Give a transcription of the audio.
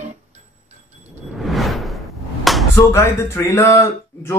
So guys, the trailer जो